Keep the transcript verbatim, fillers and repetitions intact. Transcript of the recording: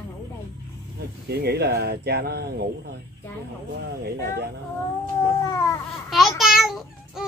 Ngủ đây. Chỉ nghĩ là cha nó ngủ thôi, chứ không Cha nó ngủ. Có nghĩ là cha nó mất.